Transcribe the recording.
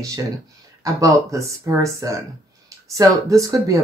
About this person. So this could be a